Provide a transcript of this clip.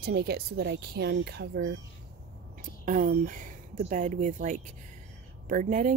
to make it so that I can cover the bed with like bird netting.